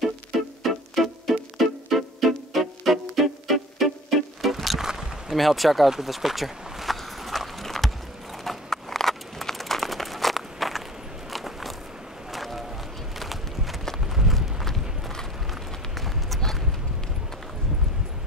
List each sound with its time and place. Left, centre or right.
0.3 s music: centre
4.7 s rowboat: centre
5.3 s speech: centre
5.9 s walk: centre
8.5 s horse: centre
11.3 s biting: centre
12.3 s a sound: centre
13.2 s walk: centre
14.1 s run: centre